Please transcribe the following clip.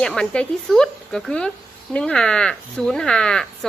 เนี่ยมั่นใจที่สุดก็คือ 15 05